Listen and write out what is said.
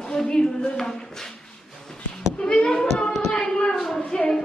Crocodile là.